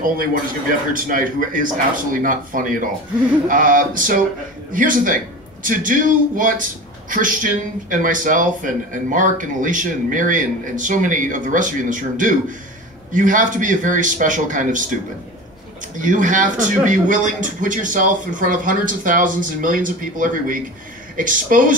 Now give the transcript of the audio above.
Only one who's going to be up here tonight who is absolutely not funny at all. So here's the thing. To do what Christian and myself and Mark and Alicia and Mary and so many of the rest of you in this room do, you have to be a very special kind of stupid. You have to be willing to put yourself in front of hundreds of thousands and millions of people every week, expose